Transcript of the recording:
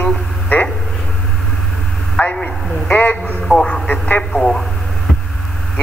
The, I mean, eggs of the tapeworm.